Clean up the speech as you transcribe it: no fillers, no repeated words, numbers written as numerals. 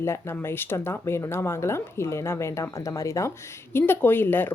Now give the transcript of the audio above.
இல்லை, நம்ம இஷ்டம்தான், வேணும்னா வாங்கலாம், இல்லைன்னா வேண்டாம், அந்த மாதிரி தான். இந்த கோயிலில்.